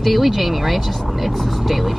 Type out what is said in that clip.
Daily Jamie, right? It's just Daily.